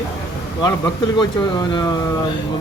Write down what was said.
వాళ్ళ భక్తులకు వచ్చే.